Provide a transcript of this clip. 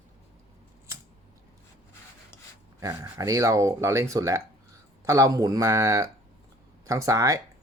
อันนี้เราเร่งสุดแล้ว ถ้าเราหมุนมา ทางซ้าย